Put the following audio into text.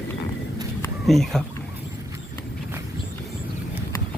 นี่ครับ